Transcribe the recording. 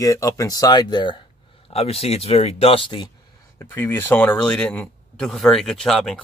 Get up inside there. Obviously, it's very dusty. The previous owner really didn't do a very good job in